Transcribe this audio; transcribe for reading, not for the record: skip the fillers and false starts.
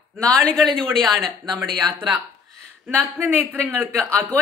നാളുകളിലൂടെയാണ് നമ്മുടെ യാത്ര. നഗ്നനേത്രങ്ങൾക്ക്.